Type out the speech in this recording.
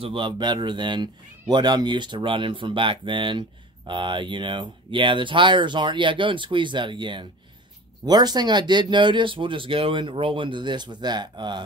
Above better than what I'm used to running from back then. You know, yeah, the tires aren't, yeah, go and squeeze that again. Worst thing I did notice, we'll just go and roll into this with that.